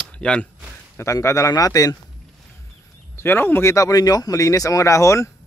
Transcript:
Yan, natanggal na lang natin. So yan o, makita po ninyo, malinis ang mga dahon.